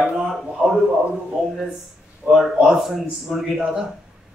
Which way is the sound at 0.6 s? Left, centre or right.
Right.